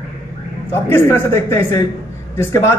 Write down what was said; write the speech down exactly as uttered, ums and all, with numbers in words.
तो आप किस तरह से देखते हैं इसे, जिसके बाद?